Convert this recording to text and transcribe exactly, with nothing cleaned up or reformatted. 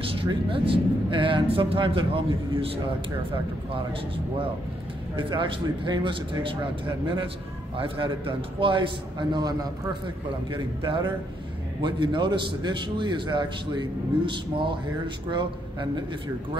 Treatments, and sometimes at home you can use uh, KeraFactor products as well. It's actually painless. It takes around ten minutes. I've had it done twice. I know I'm not perfect, but I'm getting better. What you notice initially is actually new small hairs grow, and if you're